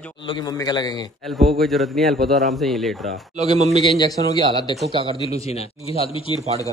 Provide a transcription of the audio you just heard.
जो लोग की मम्मी का लगेंगे। एल्फो को कोई जरूरत नहीं है, एल्फो तो आराम से ही लेट रहा। लोग की मम्मी के इंजेक्शनों की हालत देखो क्या कर दी लूसी ने, इनके साथ भी चीर फाड़ कर।